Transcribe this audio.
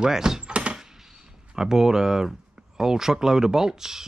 Wet. I bought a whole truckload of bolts.